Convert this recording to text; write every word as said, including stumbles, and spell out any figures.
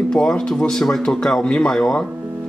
Importo, você vai tocar o Mi maior.